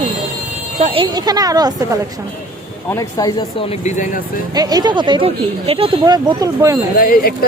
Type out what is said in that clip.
তো এখানে আরো আছে কালেকশন। অনেক সাইজ আছে, অনেক ডিজাইন আছে। এটা কত? এটা কি? এটা তো বোতল বয়মের। একটা।